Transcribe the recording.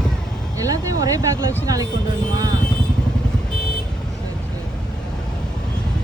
எல்லாத்தையும் ஒரே பேக்கில் வச்சு நாளைக்கு கொண்டு வரணுமா? சரி சரி.